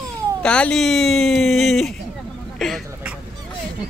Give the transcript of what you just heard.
ताली।